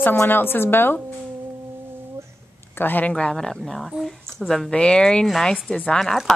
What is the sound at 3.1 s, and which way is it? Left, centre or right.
Speech, centre.